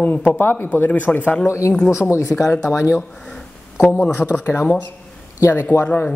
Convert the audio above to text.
Un pop-up y poder visualizarlo, incluso modificar el tamaño como nosotros queramos y adecuarlo a las